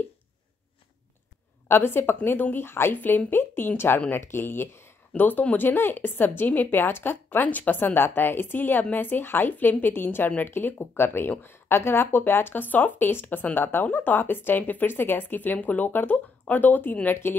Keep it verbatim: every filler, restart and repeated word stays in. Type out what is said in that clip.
अब इसे पकने दूंगी हाई फ्लेम पे तीन चार मिनट के लिए। दोस्तों मुझे ना इस सब्जी में प्याज का क्रंच पसंद आता है, इसीलिए अब मैं इसे हाई फ्लेम पे तीन चार मिनट के लिए कुक कर रही हूँ। अगर आपको प्याज का सॉफ्ट टेस्ट पसंद आता हो ना तो आप इस टाइम पे फिर से गैस की फ्लेम को लो कर दो और दो तीन मिनट के लिए।